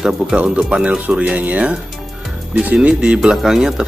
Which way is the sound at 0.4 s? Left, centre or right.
Centre.